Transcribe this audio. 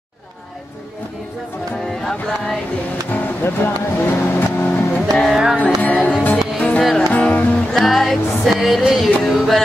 There are many things that I like to say to you, but.